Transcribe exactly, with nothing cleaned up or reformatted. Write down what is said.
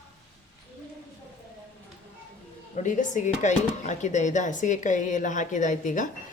ನೋಡಿ, ಈಗ ಸೀಗೆಕಾಯಿ ಹಾಕಿದ, ಇದು ಸೀಗೆಕಾಯಿ ಎಲ್ಲ ಹಾಕಿದಾಯ್ತು ಈಗ.